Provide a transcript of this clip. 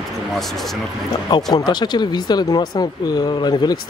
Cum a susținut Au contat și acele vizite ale dumneavoastră la nivel extern?